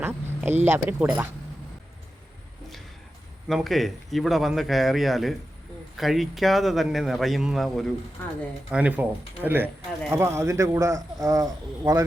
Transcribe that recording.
എല്ലാവരും കൂടെ വാ. നമുക്കേ ഇവിടെ വന്ന് കയറിയാൽ കഴിക്കാതെ തന്നെ നിറയുന്ന ഒരു അനുഭവം അല്ലേ? അപ്പോൾ അതിന്റെ കൂടെ വളരെ.